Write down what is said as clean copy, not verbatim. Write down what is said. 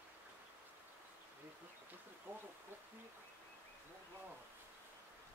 Ей, тук реколта от копки, много голяма.